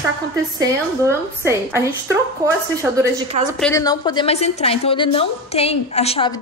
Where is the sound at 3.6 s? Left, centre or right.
Centre.